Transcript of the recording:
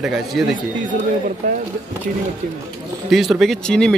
Guys ये देखिए 30 रुपये का पड़ता है चीनी मिट्टी में। 30 रुपये की चीनी।